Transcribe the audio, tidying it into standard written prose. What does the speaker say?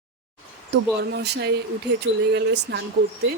তো বরমশাই উঠে চলে গেল স্নান করতে।